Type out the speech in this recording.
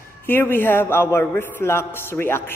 Here we have our reflux reaction.